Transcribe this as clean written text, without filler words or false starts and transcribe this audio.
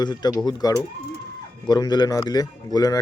ওষুধটা বহুত গাঢ়, গরম জলে না দিলে গলে না।